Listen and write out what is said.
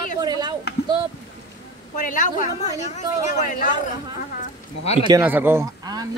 Por el agua. Por el agua. Vamos a venir todos por el agua. ¿Y quién la sacó?